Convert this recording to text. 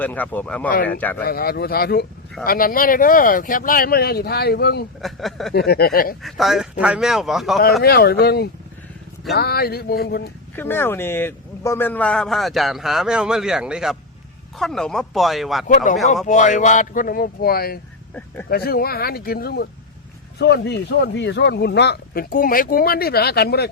พิ่นครับผมเอามอบให้อาจารย์ไว้ สาธุสาธุ ครับ อันนั้นมาเด้อแคปไล่มาเนี่ยอยู่ไทยเบิ่ง ทายแมวบ่ ไทยแมวให้เบิ่งได้ดิบ่มันเพิ่น คือแมวนี่บ่แม่นว่าพระอาจารย์หาแมวมาเลี้ยงนี่ครับคนเอามาปล่อยวัด คนออกมาปล่อยวัดคนออกมาปล่อยก็ซื้อหัวอาหารนี่กินซุมื้อโซนพี่โซนพี่โซนหุ่นเนาะเป็นกลุ่มไหนกลุ่มมันที่ไปหากันบ่ได้